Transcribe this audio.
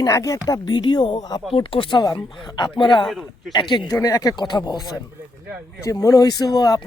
আগে একটা video upload করছিলাম, আপনারা এক একজনে এক এক কথা বলছেন, যে মনে হয়েছিল।